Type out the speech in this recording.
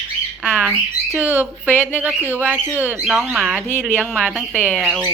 ชื่อเฟซนี่ก็คือว่าชื่อน้องหมาที่เลี้ยงมาตั้งแต่โอ้